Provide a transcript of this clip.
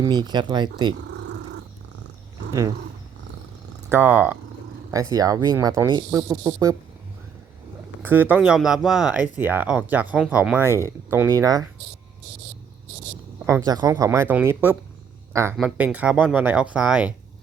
มี catalytic ก็ ไอเสียวิ่งมาตรงนี้ปึ๊บปึ๊บปึ๊บปึ๊บ คือต้องยอมรับว่าไอเสียออกจากห้องเผาไหม้ตรงนี้นะ ออกจากห้องเผาไหม้ตรงนี้ปุ๊บ อ่ะ มันเป็นคาร์บอนไดออกไซด์